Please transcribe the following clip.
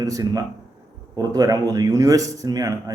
ഒരു സിനിമ പുറത്തു വരാൻ പോകുന്നു. യൂണിവേഴ്സ് സിനിമയാണ്.